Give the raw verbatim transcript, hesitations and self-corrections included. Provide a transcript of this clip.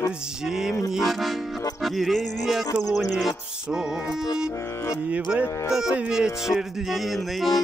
Зимний деревья клонит в сон, и в этот вечер длинный.